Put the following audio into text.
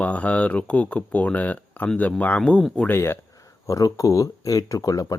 ருக்குக்கு போன அந்த மஅமூம் உடைய ருக்கு ஏற்றுக்கொள்ளப்பட.